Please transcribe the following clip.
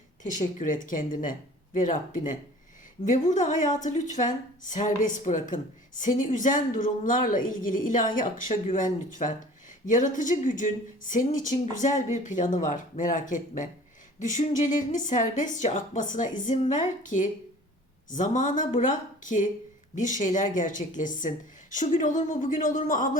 Teşekkür et kendine ve Rabbine. Ve burada hayatı lütfen serbest bırakın. Seni üzen durumlarla ilgili ilahi akışa güven lütfen. Yaratıcı gücün senin için güzel bir planı var, merak etme. Düşüncelerini serbestçe akmasına izin ver ki, zamana bırak ki bir şeyler gerçekleşsin. Şu gün olur mu, bugün olur mu abla?